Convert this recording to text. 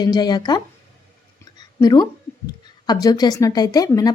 Change అయ్యాక మీరు observe చేసినట్టయితే.